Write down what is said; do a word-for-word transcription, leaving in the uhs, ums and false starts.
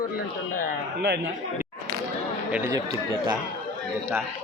ఎట్లా చెప్తుంది జత? జత?